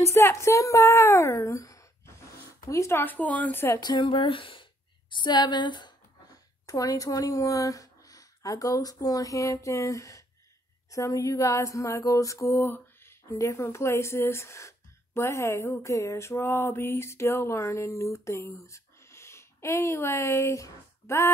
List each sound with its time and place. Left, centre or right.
0.0 s speech: left
2.7 s a sound: left
3.0 s speech: left
3.5 s speech: left
5.1 s speech: left
6.6 s speech: left
10.9 s a sound: left
12.6 s speech: left
15.9 s a sound: left